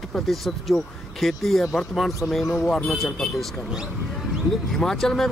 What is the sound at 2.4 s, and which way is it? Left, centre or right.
Speech, left.